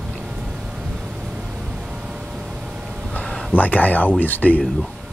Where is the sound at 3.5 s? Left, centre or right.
Left.